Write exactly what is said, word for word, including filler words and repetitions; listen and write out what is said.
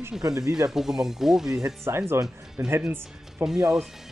Könnte, wie wäre Pokémon Go, wie hätte es sein sollen, dann hätten es von mir aus